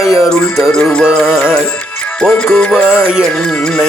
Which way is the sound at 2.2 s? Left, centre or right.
Centre.